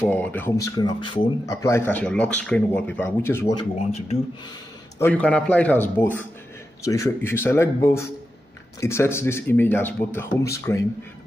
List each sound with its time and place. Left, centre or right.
0.0 s speech: centre
3.7 s speech: left
4.9 s speech: centre